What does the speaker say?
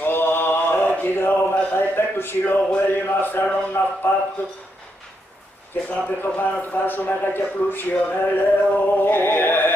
Εκειδεόμεθα υπέρ του Συλλόγου Ελλήνων Ασθενών Ναυπάκτου και των απερχομένων του παρασού μέγα και πλούσιον ελέος.